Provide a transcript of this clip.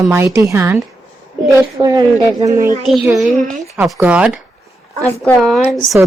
Mighty hand Therefore, under the mighty hand of God, of God, so.